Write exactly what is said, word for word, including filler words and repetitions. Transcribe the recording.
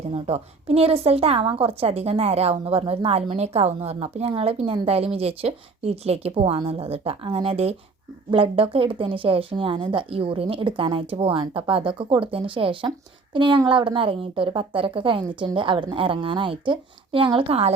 കേട്ടോ. പിന്നെ ഈ റിസൾട്ട് ആവാൻ കുറച്ചധികം നേരം ആവുമെന്ന് പറഞ്ഞു, ഒരു നാല് മണിയൊക്കെ ആവുമെന്ന് പറഞ്ഞു. അപ്പോൾ ഞങ്ങൾ പിന്നെ എന്തായാലും വിചാരിച്ചു വീട്ടിലേക്ക് പോകാമെന്നുള്ളത് കേട്ടോ. അങ്ങനെ അതേ ബ്ലഡൊക്കെ എടുത്തതിന് ശേഷം ഞാൻ യൂറിന് എടുക്കാനായിട്ട് പോവാണ് കേട്ടോ. അപ്പോൾ അതൊക്കെ കൊടുത്തതിന് ശേഷം പിന്നെ ഞങ്ങൾ അവിടെ നിന്ന് ഇറങ്ങിയിട്ട് ഒരു പത്തരയൊക്കെ കഴിഞ്ഞിട്ടുണ്ട് അവിടെ നിന്ന് ഇറങ്ങാനായിട്ട്. ഞങ്ങൾ കാല.